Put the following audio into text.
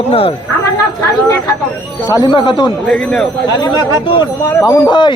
আপনার? আমার নাম সালিমা খাতুন। সালিমা খাতুন। সালিমা খাতুন। মামুন ভাই।